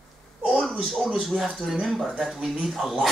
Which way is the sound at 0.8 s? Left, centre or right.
Centre.